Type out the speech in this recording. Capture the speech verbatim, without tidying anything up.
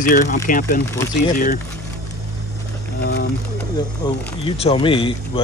Easier. I'm camping. What's easier? Um, Oh, you tell me, but.